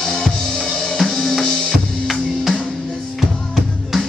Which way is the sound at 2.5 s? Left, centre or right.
Centre.